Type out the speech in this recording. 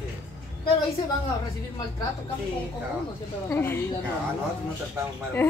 Pero ahí se van a recibir maltrato, cambio con uno siempre va a estar ahí dando. No, nosotros no tratamos mal.